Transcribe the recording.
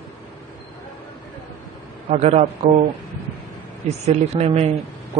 अगर आपको इससे लिखने में।